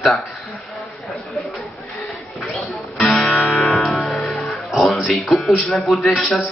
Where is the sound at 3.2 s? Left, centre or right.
Left.